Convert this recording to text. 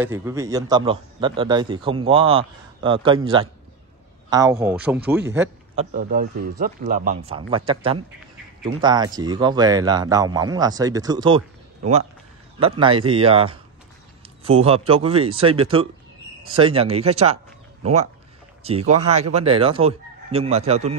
Thì quý vị yên tâm rồi, đất ở đây thì không có kênh rạch, ao hồ sông suối gì hết. Đất ở đây thì rất là bằng phẳng và chắc chắn. Chúng ta chỉ có về là đào móng là xây biệt thự thôi, đúng không ạ? Đất này thì phù hợp cho quý vị xây biệt thự, xây nhà nghỉ khách sạn, đúng không ạ? Chỉ có hai cái vấn đề đó thôi. Nhưng mà theo Tuấn